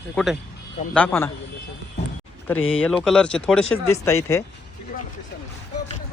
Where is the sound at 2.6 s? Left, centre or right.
Left.